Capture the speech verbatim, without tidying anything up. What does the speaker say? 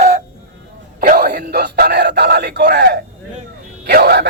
কেউ হিন্দুস্তানের দালালি করে, কেউ।